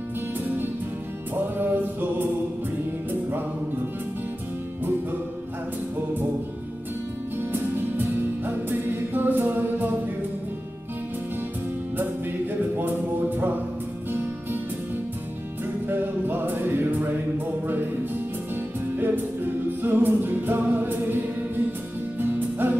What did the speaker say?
What earth so green and round, who could ask for more? And because I love you, let me give it one more try to tell my rainbow race it's too soon to die. And